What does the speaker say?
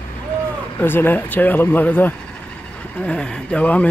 Özele çay alımları da devam.